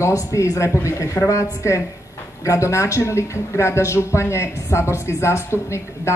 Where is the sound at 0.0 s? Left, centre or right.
Left.